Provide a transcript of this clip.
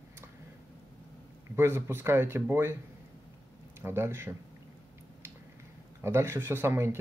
Вы запускаете бой, а дальше? А дальше все самое интересное.